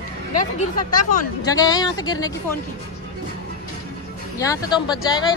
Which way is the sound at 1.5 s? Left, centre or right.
Centre.